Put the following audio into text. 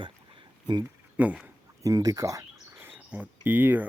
Ну, індика. От. І